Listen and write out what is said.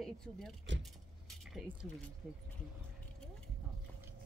ایتو بیا. ایتو بیا.